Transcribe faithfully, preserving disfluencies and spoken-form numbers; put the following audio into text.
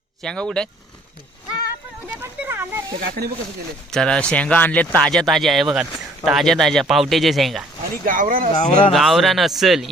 शेंगा कुठे? काकाने बघ कसं केले. चला, शेंगा आणले ताज्या ताज्या आहे बघा, ताज्या ताज्या पावट्याच्या शेंगा. आणि गावरान. गावरान असल.